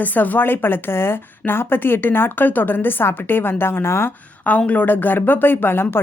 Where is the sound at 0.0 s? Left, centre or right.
Left.